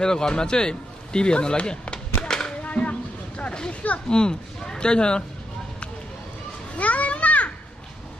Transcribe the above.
मेरो घरमा चाहिँ टिभी हेर्न लागि। केही छैन।